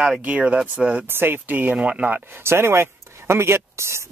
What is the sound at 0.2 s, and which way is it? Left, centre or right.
Speech, right.